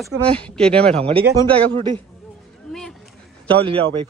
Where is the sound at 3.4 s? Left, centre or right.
Centre.